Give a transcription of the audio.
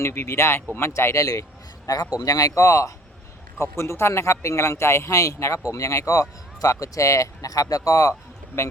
WB ได้ผมมั่นใจได้เลยนะครับผมยังไงก็ ขอบคุณทุกท่านนะครับ เป็นกำลังใจให้นะครับผมยังไงก็ฝากกดแชร์นะครับ แล้วก็แบ่ง